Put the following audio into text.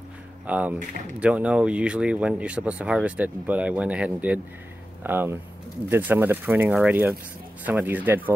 Don't know usually when you're supposed to harvest it, but I went ahead and did some of the pruning already of some of these dead foliage.